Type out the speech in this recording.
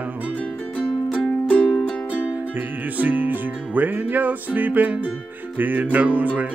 He sees you when you're sleeping. He knows when.